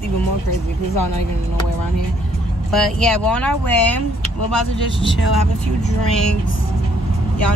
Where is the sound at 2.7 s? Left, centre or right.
Centre.